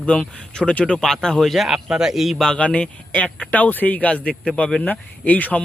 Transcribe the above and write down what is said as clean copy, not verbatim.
একদম ছোট ছোট পাতা হয়ে যায়। আপনারা এই বাগানে একটাও সেই গাছ দেখতে পাবেন না। এই।